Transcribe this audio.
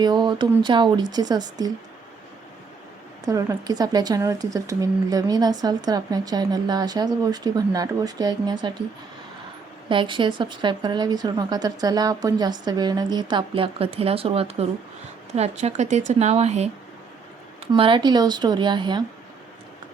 तुमच्या आवडीचेच असतील. तर नक्कीच आपल्या चॅनलवरती जर तुम्ही नवीन असाल तर आपल्या चॅनलला अशाच गोष्टी, भन्नाट गोष्टी ऐकण्यासाठी like, share, subscribe करायला विसरू नका. तर चला, आपण जास्त वेळ न घेता आपल्या कथेला सुरुवात करू. तर आजच्या कथेचं नाव आहे, मराठी लव्ह स्टोरी आहे.